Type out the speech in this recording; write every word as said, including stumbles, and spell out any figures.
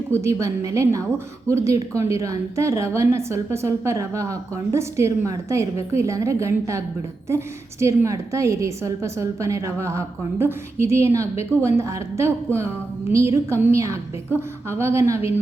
ಕುದಿ ಬಂದಮೇಲೆ ನಾವು ಹುರಿದಿಟ್ಕೊಂಡಿರೋ ಅಂಥ ರವನ ಸ್ವಲ್ಪ ಸ್ವಲ್ಪ ರವೆ ಹಾಕ್ಕೊಂಡು ಸ್ಟಿರ್ ಮಾಡ್ತಾ ಇರಬೇಕು, ಇಲ್ಲಾಂದರೆ ಗಂಟಾಗಿಬಿಡುತ್ತೆ. ಸ್ಟಿರ್ ಮಾಡ್ತಾ ಇರಿ, ಸ್ವಲ್ಪ ಸ್ವಲ್ಪನೇ ರವೆ ಹಾಕ್ಕೊಂಡು. ಇದೇನಾಗಬೇಕು, ಒಂದು ಅರ್ಧ ನೀರು ಕಮ್ಮಿ ಆಗಬೇಕು. ಆವಾಗ ನಾವೇನು.